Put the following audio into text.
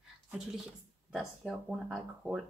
Natürlich ist das hier ohne Alkohol.